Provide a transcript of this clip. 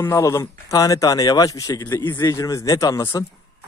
Alalım tane tane yavaş bir şekilde izleyicilerimiz net anlasın.